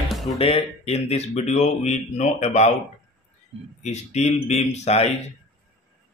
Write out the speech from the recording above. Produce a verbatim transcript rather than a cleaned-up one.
Today in this video we know about steel beam size.